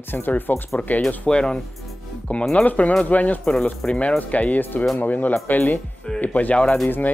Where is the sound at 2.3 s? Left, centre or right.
Left.